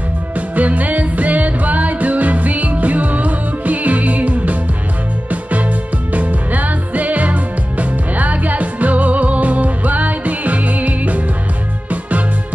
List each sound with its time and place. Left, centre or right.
0.6 s music: right